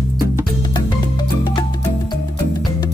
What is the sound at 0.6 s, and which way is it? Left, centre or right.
Music, centre.